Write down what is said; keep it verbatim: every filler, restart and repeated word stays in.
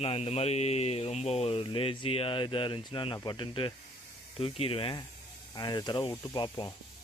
நான் இந்த மாதிரி ரொம்ப லேசியாக இதாக இருந்துச்சுன்னா நான் பட்டுன்ட்டு தூக்கிடுவேன். ஆனால் இந்த தடவை விட்டு பார்ப்போம்.